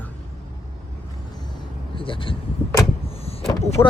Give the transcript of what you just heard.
দেখেন উপরে।